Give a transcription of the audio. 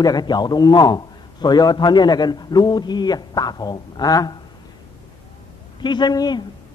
那个调动哦，所以要锻炼那个肉体打从啊。第12。